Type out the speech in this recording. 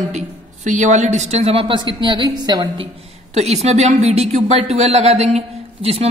सो ये वाली डिस्टेंस हमारे पास कितनी आ गई, 70। तो इसमें भी हम BD cube by 2L लगा देंगे, जिसमें।